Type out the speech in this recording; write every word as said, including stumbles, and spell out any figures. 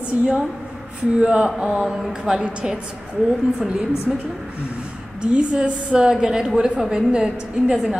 Für ähm, Qualitätsproben von Lebensmitteln. Mhm. Dieses äh, Gerät wurde verwendet in der Senat.